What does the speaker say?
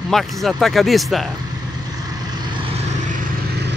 Max Atacadista.